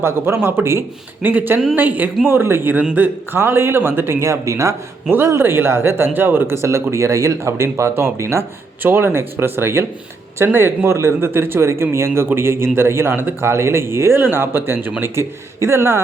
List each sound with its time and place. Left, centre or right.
0.0 s speech: right
1.3 s speech: centre; by 4.7 s right
5.0 s speech: right
15.1 s speech: right